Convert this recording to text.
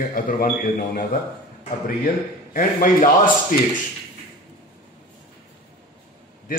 Other one is known as a Abrial. And my last state, this.